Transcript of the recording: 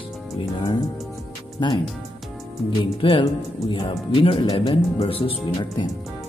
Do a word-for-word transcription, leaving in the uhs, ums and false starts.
winner nine. In game twelve, we have winner eleven versus winner ten.